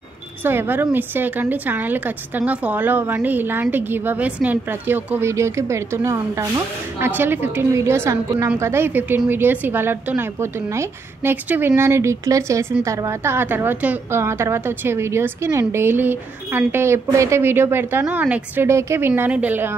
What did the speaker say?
So ఎవరు miss చేయకండి, channel ఖచ్చితంగా ఫాలో అవ్వండి. ఇలాంటి గివ్ అవేస్ నేను ప్రతి ఒక్క వీడియోకి పెడుతూనే ఉంటాను. యాక్చువల్లీ 15 వీడియోస్ అనుకున్నాం కదా, ఈ 15 వీడియోస్ ఇవాళతో అయిపోతున్నాయి. నెక్స్ట్ విన్నర్ని డిక్లేర్ చేసిన తర్వాత ఆ తర్వాత వచ్చే వీడియోస్కి నేను డైలీ అంటే ఎప్పుడైతే వీడియో పెడతానో ఆ నెక్స్ట్ డేకే విన్నర్ని.